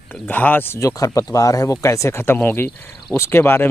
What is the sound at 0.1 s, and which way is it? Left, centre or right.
Speech, left.